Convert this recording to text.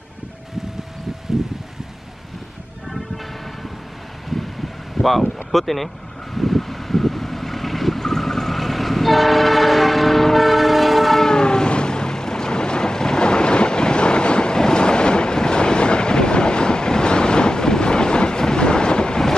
Wow, ngebut ini.